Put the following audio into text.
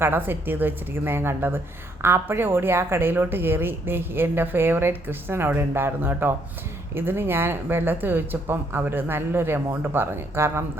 കട സെറ്റ് ചെയ്ത് വെച്ചിരിക്കുന്നത് ഞാൻ കണ്ടത്. അപ്പോഴേ ഓടി ആ കടയിലോട്ട് കയറി. എന്റെ ഫേവറേറ്റ് കൃഷ്ണൻ അവിടെ ഉണ്ടായിരുന്നു കേട്ടോ. ഇതിന് ഞാൻ വെള്ളത്തിൽ ചോദിച്ചപ്പം അവർ നല്ലൊരു എമൗണ്ട് പറഞ്ഞു. കാരണം.